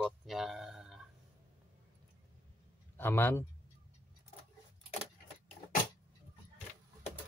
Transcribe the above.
Botnya aman.